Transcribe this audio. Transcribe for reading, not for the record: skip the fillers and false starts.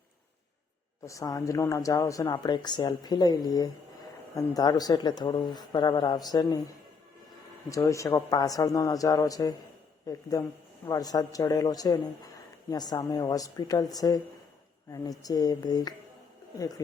તો સાંજનો નજારો છે ને, આપણે એક સેલ્ફી લઈ લઈએ. અંધારું છે એટલે થોડું બરાબર આવશે નહીં. જોઈ શકો પાછળનો નજારો છે, એકદમ વરસાદ ચડેલો છે ને અહીંયા સામે હોસ્પિટલ છે અને નીચે એક.